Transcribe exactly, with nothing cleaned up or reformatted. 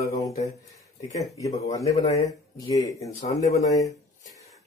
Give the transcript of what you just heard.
Account है, ठीक है। ये भगवान ने बनाए हैं, ये इंसान ने बनाए हैं।